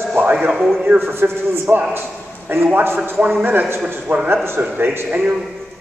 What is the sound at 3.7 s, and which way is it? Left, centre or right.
Speech, right.